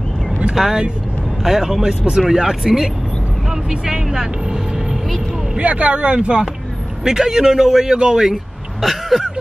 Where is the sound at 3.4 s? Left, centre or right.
Centre.